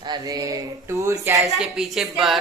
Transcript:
अरे टूर क्या है इसके पीछे।